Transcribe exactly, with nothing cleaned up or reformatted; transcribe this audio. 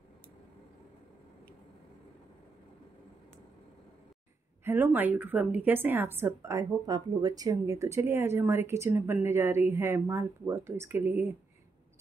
Hello my YouTube family, कैसे हैं आप सब? I hope आप लोग अच्छे होंगे। तो चलिए आज हमारे किचन में बनने जा रही है मालपुआ। तो इसके लिए।